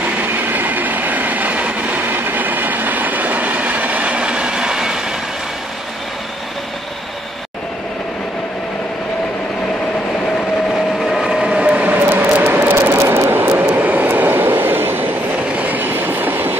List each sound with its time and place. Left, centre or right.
0.2 s train: right; by 5.0 s centre
10.7 s vehicle: centre
11.4 s train: centre
11.8 s vehicle: right
12.4 s a sound: right
12.9 s vehicle: right
13.3 s vehicle: right
13.7 s vehicle: right
15.5 s train: right